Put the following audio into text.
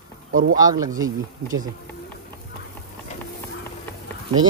और वो आग लग जाएगी नीचे से। देखिए।